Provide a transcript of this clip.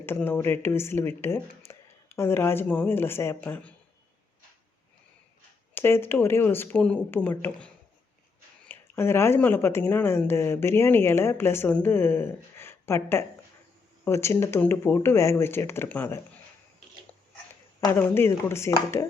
எடுத்திருந்தேன். ஒரு 8 விசில் விட்டு அந்த ராஜ்மாவும் இதில் சேர்ப்பேன். சேர்த்துட்டு ஒரே ஒரு ஸ்பூன் உப்பு மட்டும். அந்த ராஜ்மாவில் பார்த்திங்கன்னா நான் இந்த பிரியாணி இலை ப்ளஸ் வந்து பட்டை ஒரு சின்ன துண்டு போட்டு வேக வச்சு எடுத்துருப்பேன். அதை வந்து இது கூட சேர்த்துட்டு.